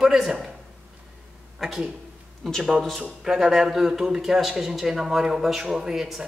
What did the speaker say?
Por exemplo, aqui em Tibau do Sul, pra galera do YouTube que acha que a gente ainda mora em Obachova e etc.